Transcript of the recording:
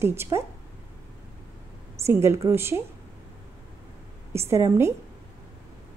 Stitch पर single crochet. इस तरह हमने।